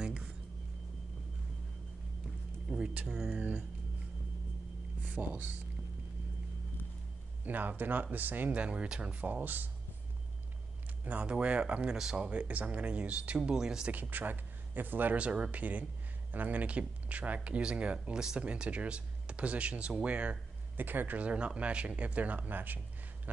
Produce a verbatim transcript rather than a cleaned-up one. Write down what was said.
Length, return false. Now if they're not the same, then we return false. Now the way I'm gonna solve it is I'm gonna use two booleans to keep track if letters are repeating, and I'm gonna keep track using a list of integers the positions where the characters are not matching if they're not matching. And